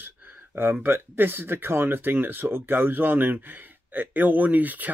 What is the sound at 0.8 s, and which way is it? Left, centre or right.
Speech, right.